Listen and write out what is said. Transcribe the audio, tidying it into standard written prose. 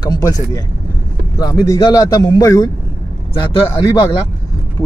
Compulsory आहे. तर आम्ही निघालो आता मुंबईहून, जातोय अलिबागला.